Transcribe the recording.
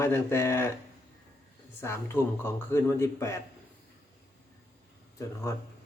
ตั้งแต่ 3 ทุ่มของคืนวันที่ 8 จนฮอด